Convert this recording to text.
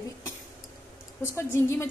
उसको झींगी।